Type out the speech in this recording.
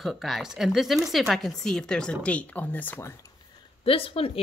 Cook, guys. And this, let me see if I can see if there's a date on this one. This one